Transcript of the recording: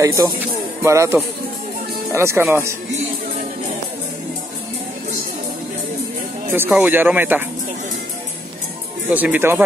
Barato. A las canoas. Esto es Cabuyaro Meta. Los invitamos para